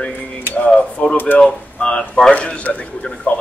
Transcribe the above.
Bringing Photoville on barges. I think we're going to call